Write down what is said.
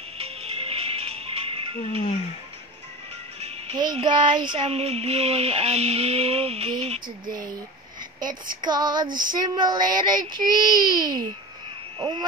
Hey guys, I'm reviewing a new game today. It's called Simulator 3. Oh my.